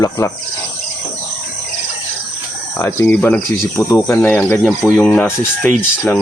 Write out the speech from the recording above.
Bulaklak. At yung iba nagsisiputukan na yan, ganyan po yung nasa stage ng